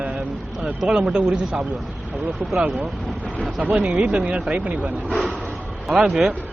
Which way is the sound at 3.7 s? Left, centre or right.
Right.